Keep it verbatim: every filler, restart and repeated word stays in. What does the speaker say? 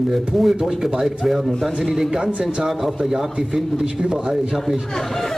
Pool durchgewalkt werden und dann sind die den ganzen Tag auf der Jagd, die finden dich überall. Ich habe mich